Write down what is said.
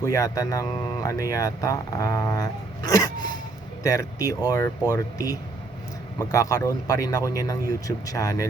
Ko yata ng ano yata, 30 or 40, magkakaroon pa rin ako niya ng YouTube channel.